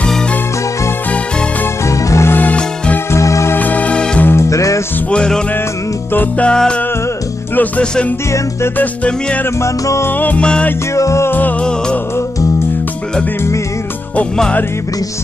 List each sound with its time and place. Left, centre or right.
1.9 s music: left
3.5 s music: left
4.4 s music: left
5.1 s music: centre
7.8 s music: centre
9.6 s music: left
10.0 s music: left
10.4 s music: centre
11.0 s music: left
11.2 s music: left